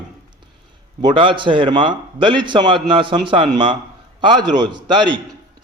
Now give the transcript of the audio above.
બોટાદ શહેરમાં દલિત સમાજના સ્મશાનમાં આજ રોજ તારીખ